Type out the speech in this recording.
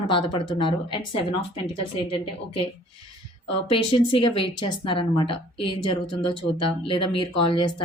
బాధపడుతున్నారు. And seven of pentacles ఏంటంటే okay, పేషెన్సీగా wait చేస్తున్నారనమాట. ఏం జరుగుతుందో చూద్దాం, లేదా మీరు కాల్ చేస్తారు.